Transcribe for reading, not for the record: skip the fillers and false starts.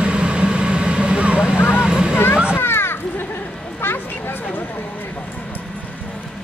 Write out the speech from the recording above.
Tasha! Tasha.